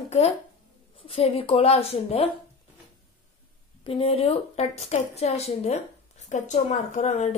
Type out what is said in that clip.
നമുക്ക് ഫെവിക്കോൾ ആവശ്യമുണ്ട്. പിന്നെ ഒരു റെഡ് സ്കെച്ച് ആവശ്യമുണ്ട്. സ്കെച്ചോ മാർക്കറോ അങ്ങനെ.